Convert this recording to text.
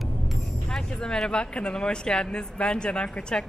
Herkese merhaba, kanalıma hoş geldiniz. Ben Canan Koçak.